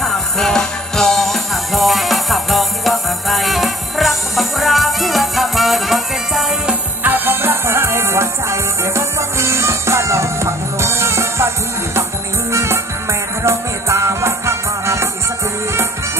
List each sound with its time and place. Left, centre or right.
0.0 s music: centre
7.0 s music: right